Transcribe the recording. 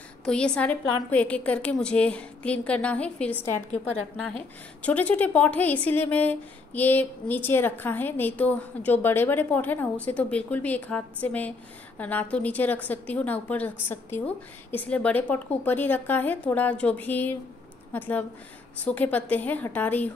तो ये सारे प्लांट को एक एक करके मुझे क्लीन करना है, फिर स्टैंड के ऊपर रखना है। छोटे छोटे पॉट है इसीलिए मैं ये नीचे रखा है, नहीं तो जो बड़े बड़े पॉट है ना उसे तो बिल्कुल भी एक हाथ से मैं ना तो नीचे रख सकती हूँ ना ऊपर रख सकती हूँ, इसलिए बड़े पॉट को ऊपर ही रखा है। थोड़ा जो भी मतलब सूखे पत्ते हैं हटा रही हूँ।